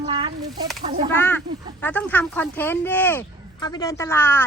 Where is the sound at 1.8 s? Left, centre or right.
Centre.